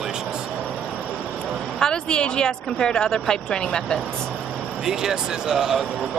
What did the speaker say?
How does the AGS compare to other pipe joining methods? The AGS is a